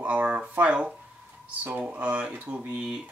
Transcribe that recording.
Our file. So it will be